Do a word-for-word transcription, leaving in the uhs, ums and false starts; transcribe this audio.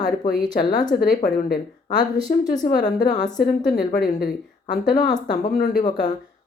ఆరిపోయి చల్లాచెదరై పడి ఉండెను. ఆ దృశ్యం చూసి వారందరూ ఆశ్చర్యంతో నిలబడి ఉండిరి. అంతలో ఆ స్తంభం నుండి ఒక.